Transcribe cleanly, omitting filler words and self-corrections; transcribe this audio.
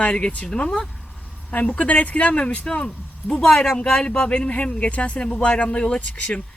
Ayrı geçirdim ama hani bu kadar etkilenmemiştim ama bu bayram galiba benim hem geçen sene bu bayramda yola çıkışım.